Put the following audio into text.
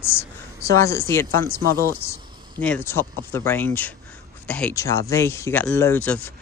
So as it's the advanced model, it's near the top of the range with the HRV. You get loads of